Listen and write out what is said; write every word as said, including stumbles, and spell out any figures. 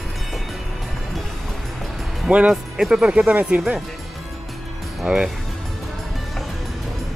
Buenas, ¿esta tarjeta me sirve? A ver.